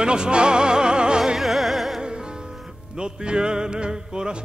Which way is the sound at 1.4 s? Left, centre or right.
Centre.